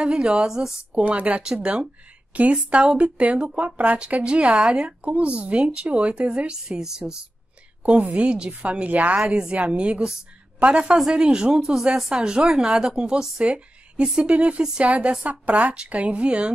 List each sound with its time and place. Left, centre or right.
0.0 s a woman's voice: centre
1.0 s a woman's voice: right
7.8 s a woman's voice: right